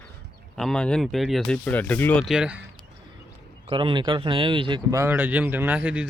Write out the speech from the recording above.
આમાં છે ને પેડિયા સીપડા ઢગલો. અત્યારે કરમની કરસણી એવી છે કે બાવડા જેમ તેમ નાખી દીધા.